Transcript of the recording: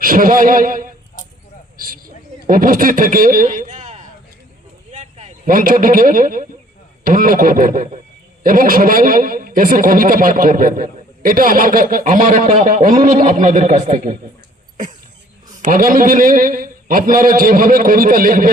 সবাই উপস্থিত থেকে মঞ্চটিকে ধন্য করবেন এবং সবাই এসে কবিতা পাঠ করবেন। এটা আমার একটা অনুরোধ আপনাদের কাছ থেকে। আগামী দিনে আপনারা যেভাবে কবিতা লিখবেন।